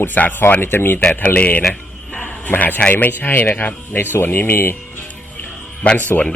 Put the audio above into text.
มุทรสาครนี่จะมีแต่ทะเลนะ มหาชัยไม่ใช่นะครับ ในสวนนี้มี บ้านสวน